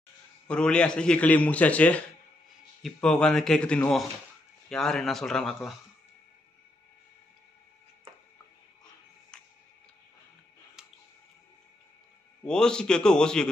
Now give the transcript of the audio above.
ஒரு வழியாக சைக்கிள் கழுவி முடிச்சாச்சு. இப்போ உட்காந்து கேக்கு தின்னுவோம். யார் என்ன சொல்கிறாங்க பார்க்கலாம். ஓசி கேக்கு ஓசி கேக்கு.